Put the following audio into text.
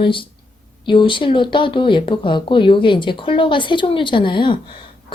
요 실로 떠도 예쁠 것 같고, 요게 이제 컬러가 세 종류잖아요.